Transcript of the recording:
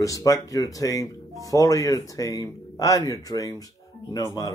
Respect your team, follow your team and your dreams, no matter.